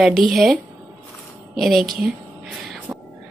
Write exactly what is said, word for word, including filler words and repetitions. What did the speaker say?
Ready है, ये देखिए।